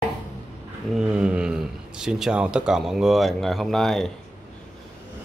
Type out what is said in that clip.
Xin chào tất cả mọi người. Ngày hôm nay.